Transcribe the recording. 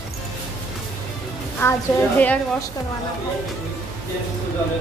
आज hair wash करवाना था।